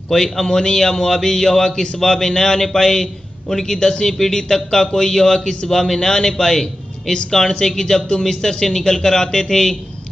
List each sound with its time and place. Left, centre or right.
0.1 s a man's voice: centre